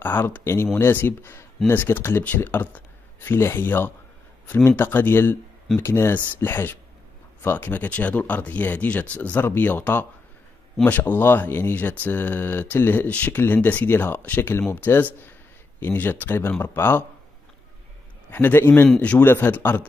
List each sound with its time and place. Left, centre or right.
0.0 s speech: left
18.3 s speech: left